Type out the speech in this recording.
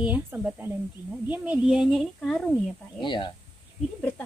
Ya, Sobat Tandan Kina, dia medianya ini karung ya Pak ya? Iya. Ini bertahan.